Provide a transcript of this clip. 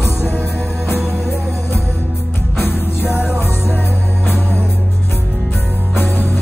Ya lo sé.